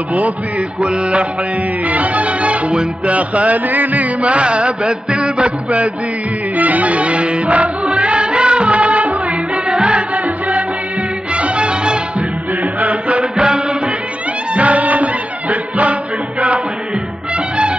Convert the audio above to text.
في كل حين، وانت خليلي ما أبدل بك بديل. وأبويا أنا وأبوي من هذا الجميل اللي أثر قلبي قلبي بالطرف الكحيل.